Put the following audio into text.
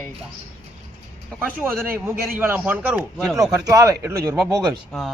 તો કશું વાંધો નહીં, હું ગેરેજ વાળાને ફોન કરું, જેટલો ખર્ચો આવે એટલો જોરમાં ભોગવશે. હા.